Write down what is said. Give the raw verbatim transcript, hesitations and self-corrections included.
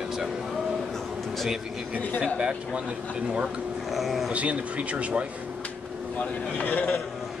So. No, I don't think so. I mean, if you, if you think back to one that didn't work, uh, was he in The Preacher's Wife? Yeah.